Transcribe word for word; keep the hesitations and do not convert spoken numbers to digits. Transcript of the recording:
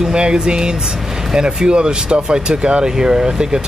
Magazines and a few other stuff I took out of here. I think I